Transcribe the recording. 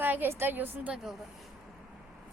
Arkadaşlar, yosun takıldı.